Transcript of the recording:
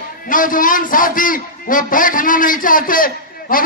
नौजवान साथी वो बैठना नहीं चाहते।